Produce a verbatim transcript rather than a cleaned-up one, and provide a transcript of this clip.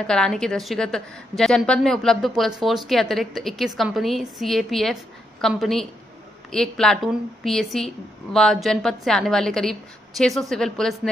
कराने के दृष्टिगत जनपद में उपलब्ध पुलिस फोर्स के अतिरिक्त इक्कीस company C A P F company, एक platoon P A C व जनपद से आने वाले करीब छह सौ सिविल पुलिस।